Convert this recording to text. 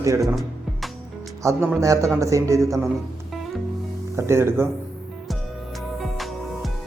ചെയ്തെടുക്കണം. അത് നമ്മൾ നേരത്തെ കണ്ട സെയിം രീതിയിൽ തന്നെ ഒന്ന് കട്ട് ചെയ്തെടുക്കുക.